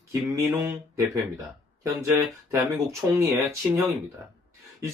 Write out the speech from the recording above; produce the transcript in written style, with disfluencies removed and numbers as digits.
김민웅 대표입니다. 현재 대한민국 총리의 친형입니다.